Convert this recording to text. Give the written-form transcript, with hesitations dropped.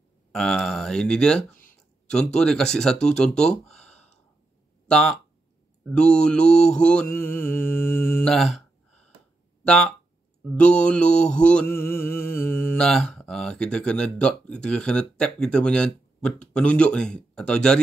Ini dia. Contoh dia kasih satu contoh. Ta'duluhunna. Ta'duluhunna. Kita kena dot, kita kena tap kita punya penunjuk ni atau jari.